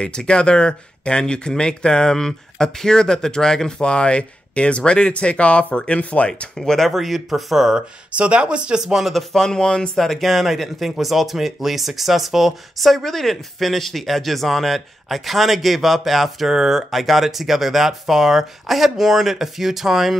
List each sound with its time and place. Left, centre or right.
0.0 s speech: left
6.6 s speech: centre
7.7 s speech: right
8.8 s speech: centre
9.1 s speech: centre
9.9 s speech: centre